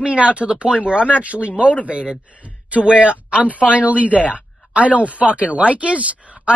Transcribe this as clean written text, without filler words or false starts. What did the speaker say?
Me now to the point where I'm actually motivated to where I'm finally there. I don't fucking like it.